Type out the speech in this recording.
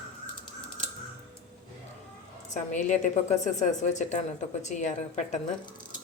സമയമില്ലാത്തപ്പോൾ ഒക്കെ സിസേഴ്സ് വെച്ചിട്ടാണ് കേട്ടോ ഇപ്പോൾ ചെയ്യാറ്. പെട്ടെന്ന്.